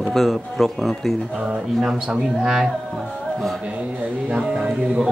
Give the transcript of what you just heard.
Property này. I5 6200. Mở cái ấy. RAM 8 GB.